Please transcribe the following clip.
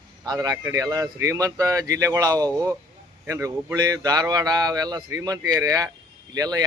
ಆದ್ರೆ ಆ ಕಡೆ ಎಲ್ಲ ಶ್ರೀಮಂತ ಜಿಲ್ಲೆಗಳು ಅವವು ಏನ್ರಿ. ಹುಬ್ಬಳ್ಳಿ, ಧಾರವಾಡ ಅವೆಲ್ಲ ಶ್ರೀಮಂತ ಏರಿಯಾ. ಇಲ್ಲೆಲ್ಲ.